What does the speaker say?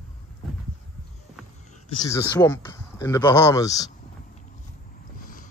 This is a swamp in the Bahamas.